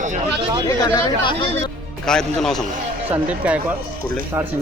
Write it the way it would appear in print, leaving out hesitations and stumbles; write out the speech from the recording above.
काय तुमचं नाव सांगा. संदीप गायकवाड. कुठले? साडसिंग.